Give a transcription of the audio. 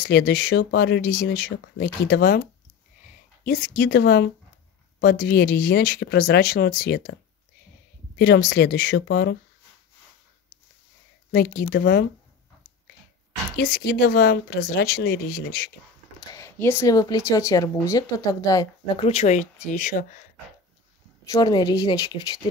Следующую пару резиночек накидываем и скидываем по две резиночки прозрачного цвета. Берем следующую пару, накидываем и скидываем прозрачные резиночки. Если вы плетете арбузик, то тогда накручиваете еще черные резиночки в 4.